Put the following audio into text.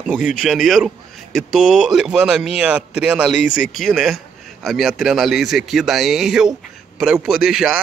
No Rio de Janeiro, e tô levando a minha trena laser aqui, né? A minha trena laser aqui da Enrel, para eu poder já